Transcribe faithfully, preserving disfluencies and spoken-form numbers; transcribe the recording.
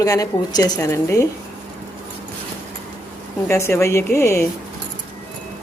గానే పూజ చేశానండి. ఇంకా శివయ్యకి.